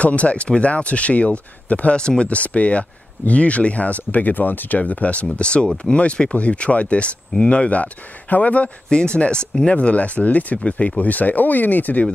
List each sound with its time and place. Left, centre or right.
0.0 s speech: left
2.0 s speech: left
2.2 s speech: left
8.9 s speech: left